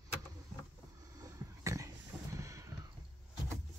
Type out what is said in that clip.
Okay.